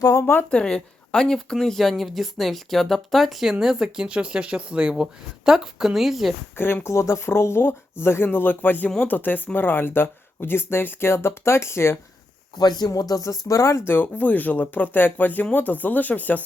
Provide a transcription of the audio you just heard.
Матері ані в книзі, ані в діснеївській адаптації не закінчився щасливо. Так, в книзі, крім Клода Фролло, загинули Квазімодо та Есмеральда. В діснеївській адаптації Квазімодо з Есмеральдою вижили, проте Квазімодо залишився.